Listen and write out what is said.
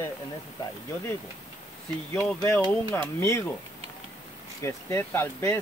En ese talle. Yo digo, si yo veo un amigo que esté tal vez.